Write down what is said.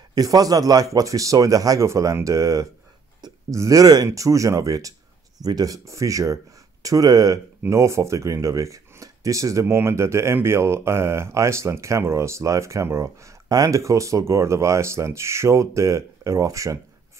It was not like what we saw in the Hagafell and the little intrusion of it with the fissure to the north of the Grindavik. This is the moment that the MBL Iceland cameras, live camera, and the Coastal Guard of Iceland showed the eruption.